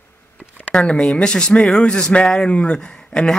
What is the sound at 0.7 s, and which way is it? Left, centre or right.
Speech, centre.